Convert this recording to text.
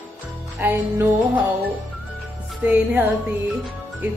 I know how staying healthy is.